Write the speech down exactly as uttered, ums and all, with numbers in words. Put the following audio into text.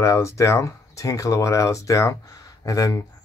Hours down, ten kilowatt hours down, and then